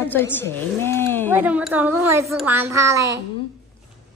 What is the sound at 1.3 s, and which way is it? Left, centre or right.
A woman's voice, centre.